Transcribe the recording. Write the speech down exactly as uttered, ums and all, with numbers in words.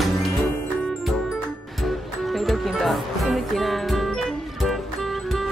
你都見到，識唔識剪啊？